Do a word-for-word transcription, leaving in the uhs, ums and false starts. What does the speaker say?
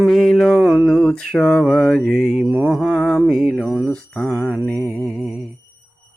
মিলন উৎসব আজ এই মহামিলন স্থানে।